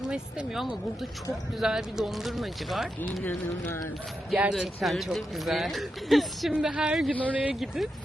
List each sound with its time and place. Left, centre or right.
0.1 s speech: centre
4.4 s speech: centre
6.5 s speech: centre
7.1 s a man's voice: centre